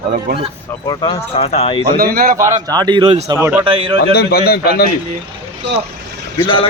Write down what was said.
11. సపోటా start. 19. Start ఈ రోజు సపోటా. 19, 19, 19. పిల్లల.